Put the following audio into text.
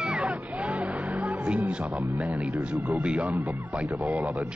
These are the man-eaters who go beyond the bite of all other